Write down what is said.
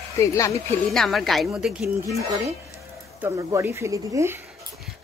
তো এগুলো আমি ফেলি না, আমার গায়ের মধ্যে ঘিন ঘিন করে, তো আমার বডি ফেলে দিবে।